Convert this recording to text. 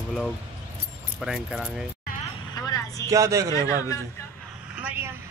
Vlog prank करांगे। क्या देख रहे हो भाभी जी? मरियम।